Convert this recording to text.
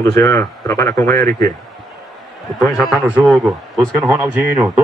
Do Jean, trabalha com o Eric. O Tom já tá no jogo, buscando o Ronaldinho.